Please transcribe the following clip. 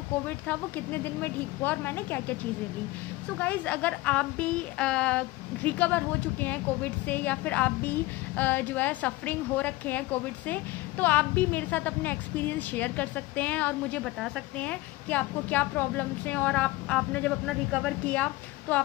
Covid था वो कितने दिन में ठीक हुआ और मैंने क्या क्या चीज़ें ली। सो गाइज़, अगर आप भी रिकवर हो चुके हैं कोविड से या फिर आप भी जो है सफरिंग हो रखे हैं कोविड से, तो आप भी मेरे साथ अपने एक्सपीरियंस शेयर कर सकते हैं और मुझे बता सकते हैं कि आपको क्या प्रॉब्लम्स हैं और आपने जब अपना रिकवर किया तो।